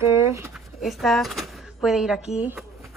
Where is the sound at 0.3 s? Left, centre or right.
Centre.